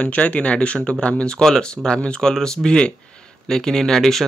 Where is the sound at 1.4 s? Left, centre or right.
Centre.